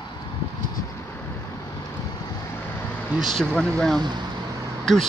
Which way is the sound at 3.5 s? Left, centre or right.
Centre.